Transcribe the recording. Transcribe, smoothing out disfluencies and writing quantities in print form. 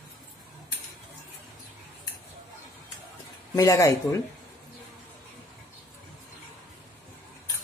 மிளகாய்த்தூள்.